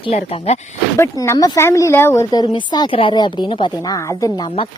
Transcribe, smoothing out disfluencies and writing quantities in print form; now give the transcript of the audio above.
இருக்காங்க. பட் நம்ம ஃபேமிலியில ஒருத்தர் மிஸ் ஆகுறாரு அப்படின்னு பார்த்தீங்கன்னா அது நமக்கு.